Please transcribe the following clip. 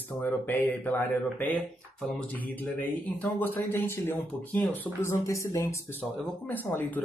Europeia e pela área europeia, falamos de Hitler aí, então eu gostaria de a gente ler um pouquinho sobre os antecedentes, pessoal. Eu vou começar uma leitura.